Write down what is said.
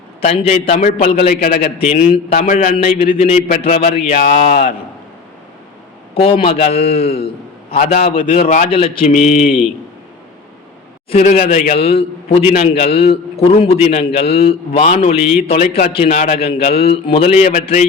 தஞ்சை தமிழ் பல்கலைக்கழகத்தின் தமிழ் அன்னை விருதினை பெற்றவர் யார்? கோமகள், அதாவது ராஜலட்சுமி. சிறுகதைகள், புதினங்கள், குறும்புதினங்கள், வானொலி, தொலைக்காட்சி நாடகங்கள் முதலியவற்றை